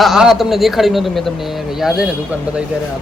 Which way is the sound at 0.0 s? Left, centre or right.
Centre.